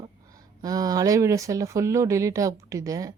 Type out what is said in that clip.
ಹಳೆ ವೀಡಿಯೋಸ್ ಎಲ್ಲ full delete ಆಗಿಬಿಟ್ಟಿದೆ.